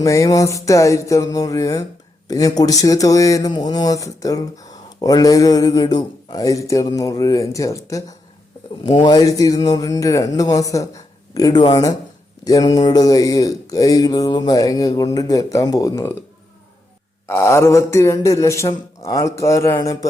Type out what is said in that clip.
May മാസത്തെ 1600 രൂപയും പിന്നെ കുടിശ്ശിക തുകയിൽ 3 മാസത്തെ ഉള്ളതിൽ ഒരു ഗഡു 1200 രൂപയും ചേർത്ത് 3200-ന്റെ 2 മാസ ഗഡുവാണ് ജനങ്ങളുടെ കൈകളും ബാങ്ക് അക്കൗണ്ടിൽ എത്താൻ പോകുന്നത്. 62 ലക്ഷം ആൾക്കാരാണ് ഇപ്പോൾ.